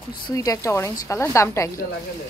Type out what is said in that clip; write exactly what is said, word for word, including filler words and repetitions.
খুব সুইট একটা orange colour, দামটা একই।